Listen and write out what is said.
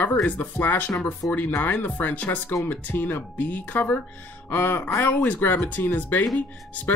Cover is the Flash number 49, the Francesco Mattina B cover. I always grab Mattina's baby, especially.